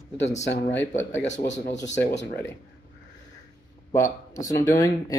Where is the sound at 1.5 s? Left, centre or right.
Left.